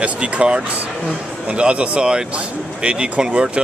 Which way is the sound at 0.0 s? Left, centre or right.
Right.